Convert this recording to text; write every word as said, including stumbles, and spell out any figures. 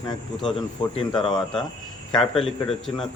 Act two thousand fourteen తర్వాత capital ఇక్కడ వచ్చిన.